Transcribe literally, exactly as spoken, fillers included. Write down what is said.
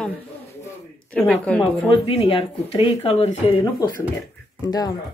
Trebuie Până acum a fost bine, iar cu trei calorifere nu pot să merg. Da.